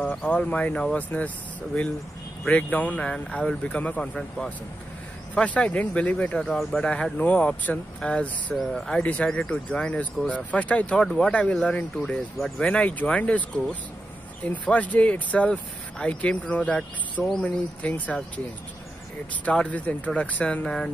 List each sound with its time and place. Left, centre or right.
0.0 s speech: centre
2.4 s speech: centre
19.4 s speech: centre